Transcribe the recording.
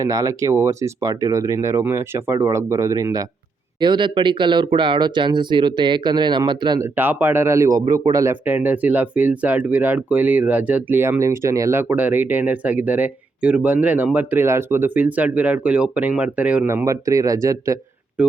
ನಾಲ್ಕೇ overseas spot ಇರೋದ್ರಿಂದ, Romeo shepherd ಒಳಗೆ ಬರೋದ್ರಿಂದ. ದೇವದತ್ ಪಡಿಕ್ಕಲ್ ಅವರು ಕೂಡ ಆಡೋ ಚಾನ್ಸಸ್ ಇರುತ್ತೆ. ಯಾಕಂದರೆ ನಮ್ಮ ಹತ್ರ ಟಾಪ್ ಆರ್ಡರಲ್ಲಿ ಒಬ್ಬರು ಕೂಡ ಲೆಫ್ಟ್ ಹ್ಯಾಂಡರ್ಸ್ ಇಲ್ಲ. Phil Salt, Virat Kohli, Rajat, Liam Livingstone ಎಲ್ಲ ಕೂಡ ರೈಟ್ ಹ್ಯಾಂಡರ್ಸ್ ಆಗಿದ್ದಾರೆ. ಇವ್ರು ಬಂದರೆ number 3 ಆಡಿಸ್ಬೋದು. Phil Salt, Virat Kohli opening ಮಾಡ್ತಾರೆ. ಇವ್ರು ನಂಬರ್ 3, ರಜತ್ 2.